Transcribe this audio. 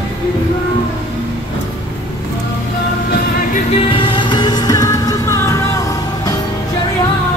Back again this time tomorrow. Cherry.